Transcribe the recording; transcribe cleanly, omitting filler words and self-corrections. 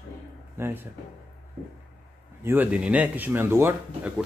Nejse. Ju e dini, ne kishim menduar, e kur.